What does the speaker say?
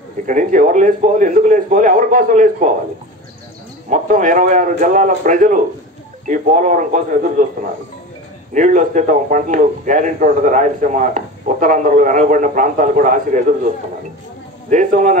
ఇక్కడి నుంచి ఎవరు లేచిపోవాలి, ఎందుకు లేచిపోవాలి, ఎవరి కోసం లేచిపోవాలి? మొత్తం 26 జిల్లాల ప్రజలు ఈ పోలవరం కోసం ఎదురు చూస్తున్నారు. నీళ్లు వస్తే తమ పంటలు గ్యారెంటీ ఉంటుంది. రాయలసీమ, ఉత్తరాంధ్రలో వెనకబడిన ప్రాంతాలు కూడా ఆశగా ఎదురు చూస్తున్నారు. దేశంలోని